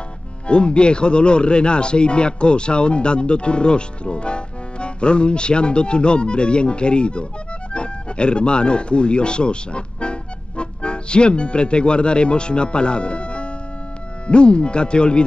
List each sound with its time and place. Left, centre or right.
0.5 s speech: left